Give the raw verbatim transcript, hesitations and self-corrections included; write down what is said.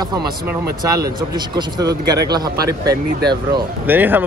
Κάθομα, σήμερα έχουμε challenge. Όποιος σηκώσει αυτή εδώ την καρέκλα θα πάρει πενήντα ευρώ. Δεν ήρθαμε.